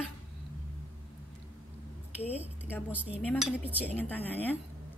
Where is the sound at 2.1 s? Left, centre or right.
Centre.